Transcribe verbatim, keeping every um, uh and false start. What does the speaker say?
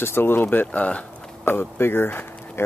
Just a little bit uh, of a bigger